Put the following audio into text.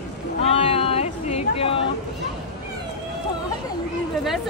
ཨ་ཡ་ཤེས་ཀྱོ།